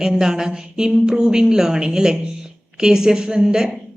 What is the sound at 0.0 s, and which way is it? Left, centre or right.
A woman's voice, centre.